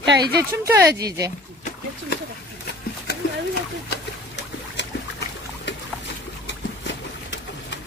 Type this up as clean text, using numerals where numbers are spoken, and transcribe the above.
자, 이제 춤춰야지, 이제.